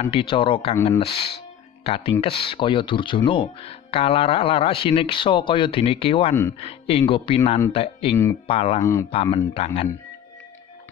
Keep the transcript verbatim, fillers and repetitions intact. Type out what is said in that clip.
Kanthi cara kang ngenes, katingkes kaya durjana, kalarak-larak siniksa kaya dene kewan, engga pinantek ing palang pamentangan.